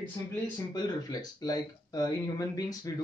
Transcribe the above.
It's simply simple reflex. Like in human beings, we do.